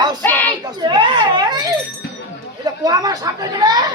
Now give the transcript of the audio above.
এটা কোয়া আমার সামনে গেলে।